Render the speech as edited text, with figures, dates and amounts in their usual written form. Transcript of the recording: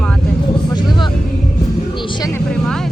Можливо, ні, ще не приймають.